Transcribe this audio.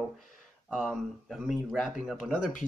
of me wrapping up another piece.